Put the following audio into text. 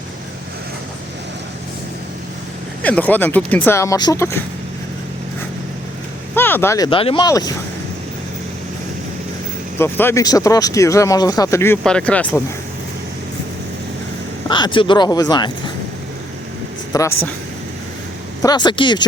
І доходимо тут кінцева маршруток. А далі Малехів. То в той бік ще трошки вже, можна сказати, Львів перекреслено. А цю дорогу ви знаєте. Це траса. Траса Київ.